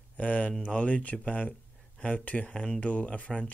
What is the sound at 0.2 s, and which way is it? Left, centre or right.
Speech, left.